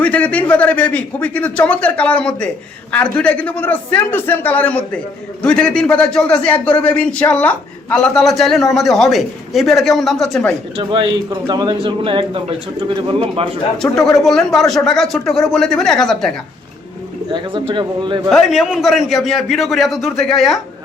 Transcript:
2 থেকে 3 ফেদারের বেবি, খুবই কিন্তু চমৎকার কালারের মধ্যে। আর দুইটা কিন্তু বন্ধুরা same to same কালারের মধ্যে। 2 থেকে 3 ফেদার চলতেছে, এক করে বেবি ইনশাআল্লাহ, আল্লাহ তাআলা চাইলে নর্মাদি হবে। এই বিয়েটা কেমন দাম চাচ্ছেন ভাই? এটা ভাই কোনো দামাদামি চলবো না, একদম ভাই ছোট্ট করে বললাম 1200 টাকা। ছোট্ট করে বললেন 1200 টাকা, ছোট্ট করে বলে দেবেন 1000 টাকা। 1000 টাকা বললে ভাই। এই এমন করেন কি, আপনি ভিডিও করি এত দূর থেকে আয়া?